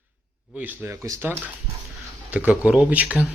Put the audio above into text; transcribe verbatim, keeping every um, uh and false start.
Вийшло якось так. Така коробочка.